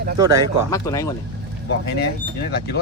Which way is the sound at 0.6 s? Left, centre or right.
Centre.